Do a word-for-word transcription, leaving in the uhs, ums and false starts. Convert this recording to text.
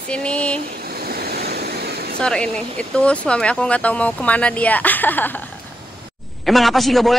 Sini sore ini itu suami aku nggak tahu mau kemana dia. Emang apa sih nggak boleh?